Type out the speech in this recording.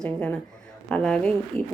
అలాగే.